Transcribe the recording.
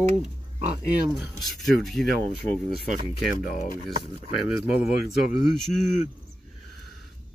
I am, dude, you know I'm smoking this fucking Chemdawg because, man, this motherfucking stuff is this shit.